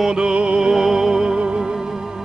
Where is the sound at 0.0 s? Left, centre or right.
Right.